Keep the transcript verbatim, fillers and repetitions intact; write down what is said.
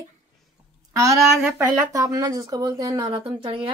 और आज है पहला थापना, जिसको बोलते हैं नवरात्र चढ़ गया।